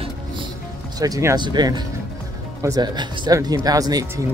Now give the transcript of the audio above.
Checked in yesterday and was at 17,018.